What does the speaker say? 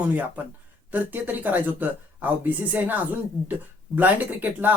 म्हणूया आपण, तर ते तरी करायचं होतं. अहो, बीसीसीआयनं अजून ब्लाइंड क्रिकेटला.